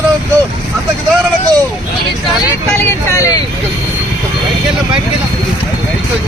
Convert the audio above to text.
హంతకుదారులకు తొలగించాలి.